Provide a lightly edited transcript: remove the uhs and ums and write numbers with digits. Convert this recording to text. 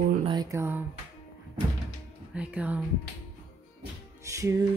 Like shoe.